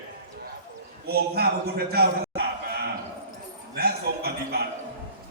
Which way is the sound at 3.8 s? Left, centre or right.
Right.